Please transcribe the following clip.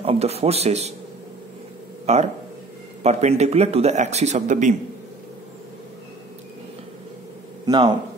Of the forces are perpendicular to the axis of the beam. Now